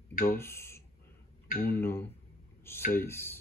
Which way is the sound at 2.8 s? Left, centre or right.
Left.